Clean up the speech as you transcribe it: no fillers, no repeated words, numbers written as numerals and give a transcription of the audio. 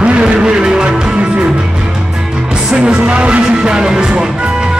Really, really like you to sing as loud as you can on this one.